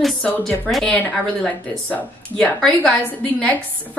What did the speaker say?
Is so different and I really like this, so yeah. All right, you guys, the next